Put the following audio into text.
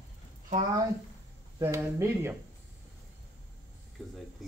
High, then medium. Because I think.